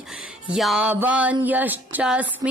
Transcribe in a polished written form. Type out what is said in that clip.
यावान् यश्चास्मि।